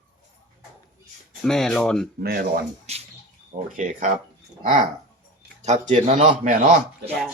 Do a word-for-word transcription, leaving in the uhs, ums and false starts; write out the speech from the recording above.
แม่รอน แม่รอน โอเคครับ อ่า ชัดเจนแล้วเนาะแม่เนาะ จ้ะ